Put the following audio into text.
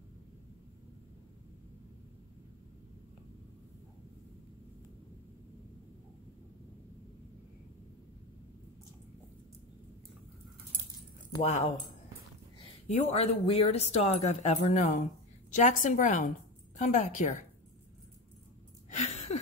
Wow. You are the weirdest dog I've ever known. Jackson Brown, come back here.